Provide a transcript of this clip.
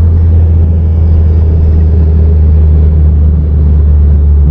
(no speech)